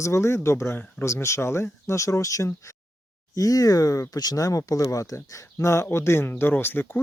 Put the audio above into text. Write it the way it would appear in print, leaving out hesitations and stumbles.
Розвели, добре розмішали наш розчин і починаємо поливати. На один дорослий кущ.